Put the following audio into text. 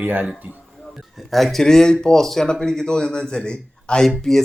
Reality. Actually ഈ post കണ്ടപ്പോൾ എനിക്ക് തോന്നിയെന്ന് വെച്ചാൽ IPS.